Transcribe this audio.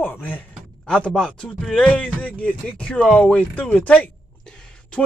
Man. After about 2-3 days, it cure all the way through. It take